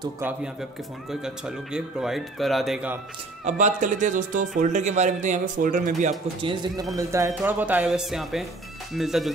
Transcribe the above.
तो काफ़ी यहाँ पे आपके फ़ोन को एक अच्छा लुक ये प्रोवाइड करा देगा। अब बात कर लेते हैं दोस्तों फोल्डर के बारे में। तो यहाँ पे फोल्डर में भी आपको चेंज देखने को मिलता है, थोड़ा बहुत iOS से यहाँ पे मिलता जुलता।